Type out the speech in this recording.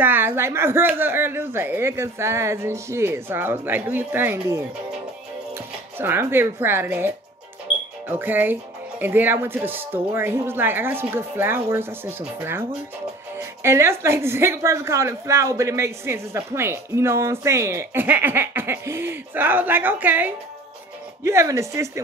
Like, my girls up early, it was like exercise and shit. So I was like, do your thing then. So I'm very proud of that. Okay. And then I went to the store and he was like, I got some good flowers. I said, some flowers? And that's like the second person called it flower, but it makes sense. It's a plant. You know what I'm saying? So I was like, okay. You have an assistant.